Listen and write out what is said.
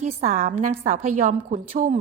ที่ 3 นางสาวพยอมขุนชุ่ม